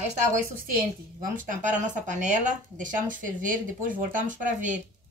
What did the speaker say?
Esta água é suficiente. Vamos tampar a nossa panela, deixamos ferver, depois voltamos para ver.